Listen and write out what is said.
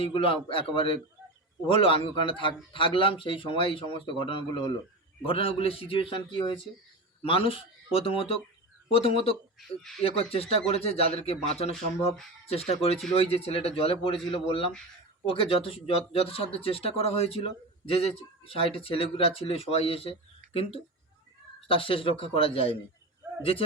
এইগুলো একেবারে হলো। আমি ওখানে থাকলাম, সেই সময় এই সমস্ত ঘটনাগুলো হলো। ঘটনাগুলোর সিচুয়েশান কী হয়েছে, মানুষ প্রথমত প্রথমত করার চেষ্টা করেছে, যাদেরকে বাঁচানো সম্ভব চেষ্টা করেছিল। ওই যে ছেলেটা জলে পড়েছিল বললাম, ওকে যথাসাধ্য চেষ্টা করা হয়েছিল, যে যে সাইডে ছেলেগুলো ছিল সবাই এসে, কিন্তু তার শেষ রক্ষা করা যায়নি। যে।